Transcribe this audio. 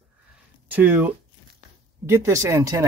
To get this antenna